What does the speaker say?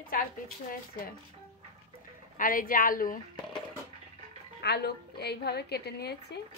4 piece হয়েছে। আর এই যে আলু, আলু এইভাবে কেটে নিয়েছি।